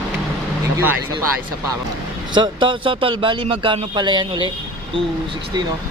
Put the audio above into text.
Isa pa, isa pa, isa pa. So tol, bali magkano pala yan uli? 260, no?